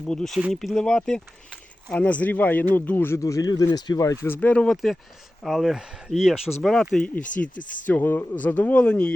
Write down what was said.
Буду сьогодні підливати. А назріває, ну, дуже-дуже, люди не співають визбирувати, але є що збирати, і всі з цього задоволені.